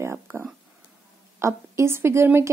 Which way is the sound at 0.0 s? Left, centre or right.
Right.